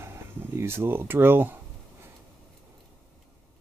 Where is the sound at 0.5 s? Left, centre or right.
Right.